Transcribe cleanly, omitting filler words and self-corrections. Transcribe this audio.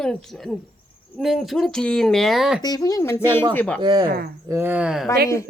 104แหม ตีผู้หญิงมัน แม่นบ่ สี่สิบ่ เออ ค่ะ เออ บัดนี้